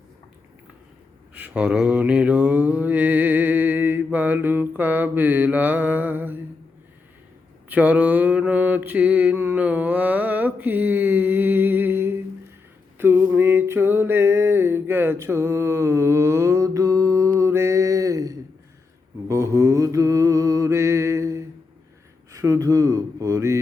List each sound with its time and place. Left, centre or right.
1.3 s mantra: centre
7.7 s mantra: right
13.0 s a sound: right
19.3 s mantra: right
22.3 s speech: right